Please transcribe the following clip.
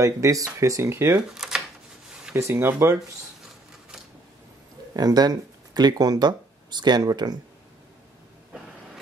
Like this, facing here, facing upwards, and then click on the scan button.